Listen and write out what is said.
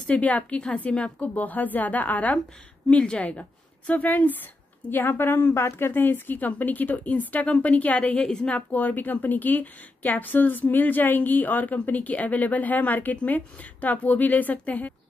उससे भी आपकी खांसी में आपको बहुत ज़्यादा आराम मिल जाएगा। सो फ्रेंड्स, यहाँ पर हम बात करते हैं इसकी कंपनी की, तो इंस्टा कंपनी की आ रही है। इसमें आपको और भी कंपनी की कैप्सूल्स मिल जाएंगी और कंपनी की अवेलेबल है मार्केट में, तो आप वो भी ले सकते हैं।